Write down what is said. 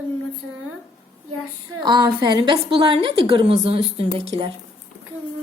Qırmızı, yaşıl. Afərin. Bəs bunlar nədir qırmızının üstündəkilər? Qırmızı.